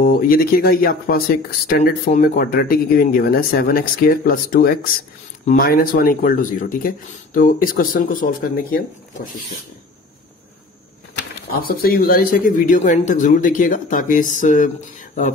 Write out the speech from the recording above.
ये देखिएगा, ये आपके पास एक स्टैंडर्ड फॉर्म में quadratic equation given है 7x² + 2x - 1 = 0। ठीक है, तो इस क्वेश्चन को सॉल्व करने की हम कोशिश करते हैं। आप सबसे ये गुजारिश है कि वीडियो को एंड तक जरूर देखिएगा ताकि इस